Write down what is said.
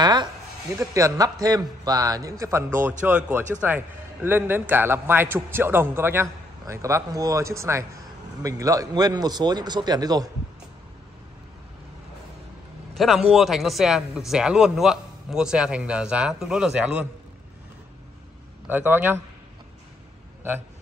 Những cái tiền lắp thêm và những cái phần đồ chơi của chiếc xe này lên đến cả là vài chục triệu đồng các bác nhá. Đấy, các bác mua chiếc xe này mình lợi nguyên một số những cái số tiền đấy rồi. Thế là mua thành con xe được rẻ luôn đúng không ạ? Mua xe thành giá tương đối là rẻ luôn. Đây các bác nhá. Đây.